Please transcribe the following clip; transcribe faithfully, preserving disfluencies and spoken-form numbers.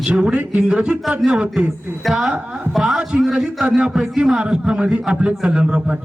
जेवढे इंग्रजी तज्ञ होते, त्या पाच इंग्रजी तज्ञापैकी महाराष्ट्रामध्ये आपले कल्याणराव पाटील.